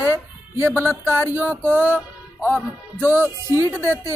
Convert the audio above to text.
ये बलात्कारियों को और जो सीट देते।